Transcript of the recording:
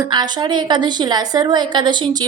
आषाढी एकादशीला सर्व एकादशींची.